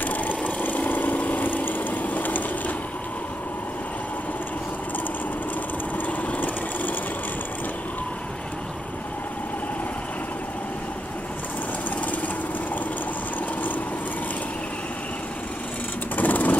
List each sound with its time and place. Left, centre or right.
0.0 s engine: left
6.0 s vehicle: left
16.2 s vehicle: left